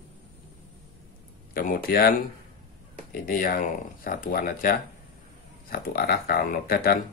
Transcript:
Kemudian ini yang satuan aja, satu arah kanoda dan